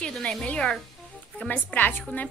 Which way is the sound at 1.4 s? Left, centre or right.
Left.